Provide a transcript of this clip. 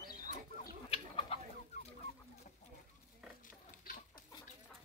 (no speech)